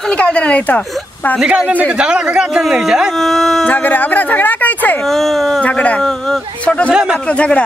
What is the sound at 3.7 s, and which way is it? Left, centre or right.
Speech, left.